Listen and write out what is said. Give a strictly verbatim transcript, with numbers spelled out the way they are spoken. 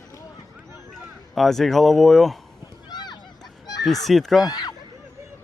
Азік головою. Пісітка.